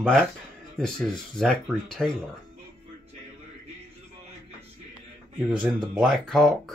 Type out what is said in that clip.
Back. This is Zachary Taylor. He was in the Black Hawk.